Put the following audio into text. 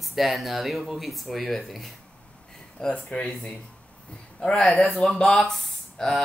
Than Liverpool hits for you, I think. That was crazy. Alright, that's one box.